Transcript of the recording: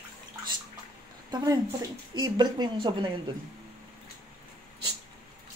Shh! Tama na yan. Ibalik mo yung sabon na yun dun. Shh!